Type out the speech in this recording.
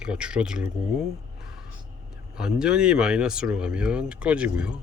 줄어들고 완전히 마이너스로 가면 꺼지고요.